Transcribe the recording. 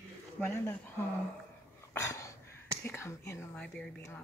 When I left home, they come in the library being loud.